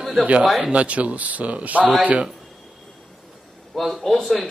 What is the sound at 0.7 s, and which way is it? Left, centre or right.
Speech, right.